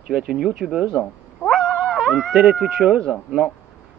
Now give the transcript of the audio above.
Tu vas être une youtubeuse? Une télé-twitcheuse? Non.